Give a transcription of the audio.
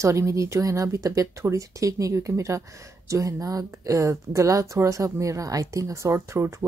Sorry, मेरी जो है ना अभी तबीयत थोड़ी सी ठीक नहीं, क्योंकि मेरा जो है ना गला थोड़ा सा मेरा I think sore throat हुआ।